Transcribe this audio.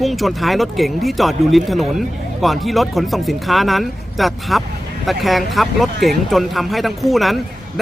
พุ่งชนท้ายรถเก๋งที่จอดอยู่ริมถนน ก่อนที่รถขนส่งสินค้านั้น จะทับตะแคงทับรถเก๋งจนทำให้ทั้งคู่นั้น